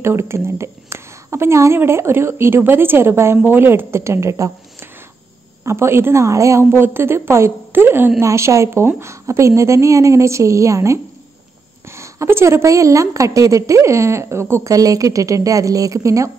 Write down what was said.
ഇട്ട് കൊടുക്കുന്നുണ്ട്. അപ്പോൾ ഞാനിവിടെ ഒരു 20 ചെറുപഴം പോലും എടുത്തിട്ടുണ്ട് കേട്ടോ. അപ്പോൾ ഇത് നാളെ ആകുമ്പോൾ ഇത് പഴുത്ത് നാശമായി പോവും. അപ്പോൾ ഇന്ന് തന്നെ ഞാനിങ്ങനെ ചെയ്യുകയാണ്. അപ്പോൾ ചെറുപഴം എല്ലാം കട്ട് ചെയ്തിട്ട് കുക്കറിലേക്ക് ഇട്ടിട്ടുണ്ട്. അതിലേക്ക് പിന്നെ